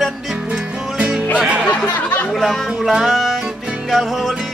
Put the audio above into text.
Dan dipukuli. Pulang-pulang tinggal holi.